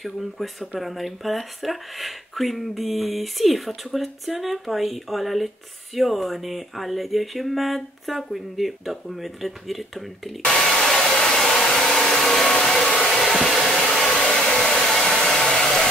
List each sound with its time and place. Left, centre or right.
0.0 s speech: centre
10.4 s hair dryer: centre